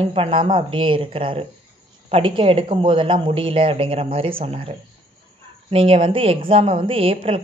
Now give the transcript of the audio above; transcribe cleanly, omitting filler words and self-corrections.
பண்ணாமல் அப்படியே இருக்கிறாரு. படிக்க எடுக்கும்போதெல்லாம் முடியல அப்படிங்கிற மாதிரி சொன்னார். நீங்கள் வந்து எக்ஸாமை வந்து ஏப்ரல்.